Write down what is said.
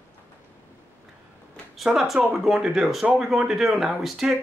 So that's all we're going to do. So all we're going to do now is take